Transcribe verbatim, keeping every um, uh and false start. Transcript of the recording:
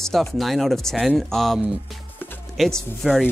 Stuff nine out of ten. Um, it's very,